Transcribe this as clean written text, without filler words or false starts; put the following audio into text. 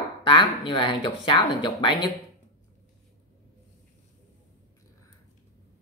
8, như vậy hàng chục 6, hàng chục 7 nhất.